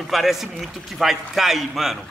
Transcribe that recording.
Parece muito que vai cair, mano.